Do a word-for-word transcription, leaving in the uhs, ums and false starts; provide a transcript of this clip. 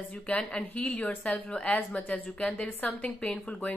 You can and heal yourself as much as you can. There is something painful going.